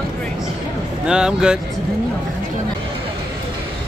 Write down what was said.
No, I'm good.